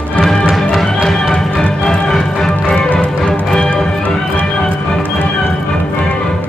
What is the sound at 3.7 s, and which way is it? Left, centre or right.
Music, centre.